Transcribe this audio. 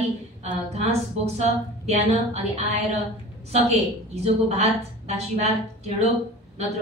घाँस बोक्छ बिहान, अनि आएर सके हिजोको भात, बासी भात, ढेँडो नत्र।